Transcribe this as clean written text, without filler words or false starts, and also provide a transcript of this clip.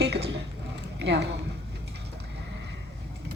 கேக்குதுல்ல? யா.